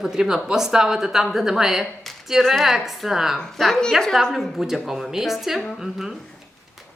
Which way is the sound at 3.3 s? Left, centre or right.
Centre.